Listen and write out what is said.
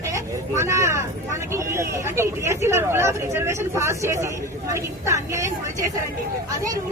మనకి అంటే ఈ డిఎస్సీలో rule of reservation pass చేసి మనకి ఇంత అన్యాయం గురి చేశారండి. అదే.